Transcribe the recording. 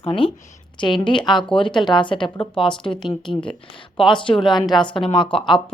చేయండి. ఆ కోరికలు రాసేటప్పుడు పాజిటివ్ థింకింగ్, పాజిటివ్లో అని రాసుకొని మాకు అప్పు.